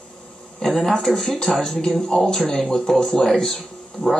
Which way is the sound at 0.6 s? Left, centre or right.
Centre.